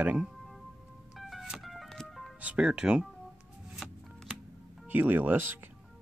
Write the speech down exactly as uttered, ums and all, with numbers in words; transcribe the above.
Spiritomb, Heliolisk,